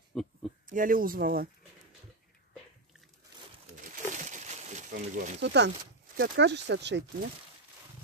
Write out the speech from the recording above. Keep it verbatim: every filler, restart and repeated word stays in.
Я Лилу звала. Это самое главное. Султан, ты откажешься от шейки, нет?